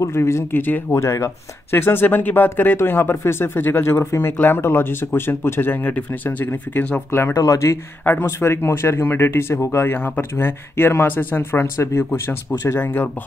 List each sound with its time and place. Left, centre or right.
0.0 s speech: left
0.6 s speech: left
0.9 s speech: left
7.1 s speech: left
8.0 s speech: left
9.9 s speech: left
10.3 s speech: left
12.7 s speech: left